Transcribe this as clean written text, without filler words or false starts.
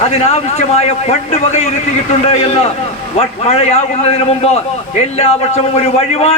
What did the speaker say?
അതിനാവശ്യമായ ഫണ്ട് വകയിരുത്തിയിട്ടുണ്ട് എന്ന് മഴയാകുന്നതിന് മുമ്പ് എല്ലാ വർഷവും ഒരു വഴിപാട്.